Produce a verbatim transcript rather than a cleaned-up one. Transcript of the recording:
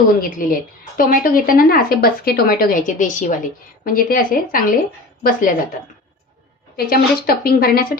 धुवून घेतलेले आहेत. टोमॅटो घेताना ना असे बसके टोमॅटो घ्यायचे देशीवाले, म्हणजे ते असे चांगले बसले जातात. त्याच्यामध्ये स्टफिंग भरण्यासाठी.